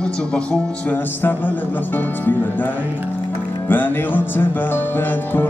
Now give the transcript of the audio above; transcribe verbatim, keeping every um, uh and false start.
עצוב בחוץ והסתיו ללב לחוץ בלעדייך, ואני רוצה בך ואת כל.